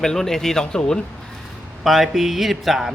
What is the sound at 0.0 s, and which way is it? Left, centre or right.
Speech, centre.